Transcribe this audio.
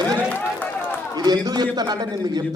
ఇది ఎందుకు చెప్తానంటే నేను మీకు చెప్తాను.